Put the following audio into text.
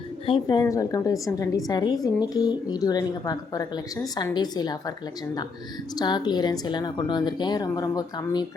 Hi friends, welcome to SM Trendy Sarees. இன்றைக்கி வீடியோவில் நீங்கள் பார்க்க போகிற collection Sunday sale offer collection தான். ஸ்டாக் கிளியரன்ஸ் எல்லாம் நான் கொண்டு வந்திருக்கேன். ரொம்ப ரொம்ப கம்மி.